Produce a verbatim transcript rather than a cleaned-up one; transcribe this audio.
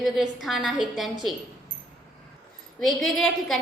वेगवेगळे स्थान आहेत त्यांचे. वेगवेगळ्या ठिकाणी.